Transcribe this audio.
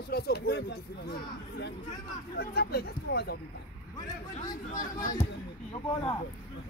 Yobola.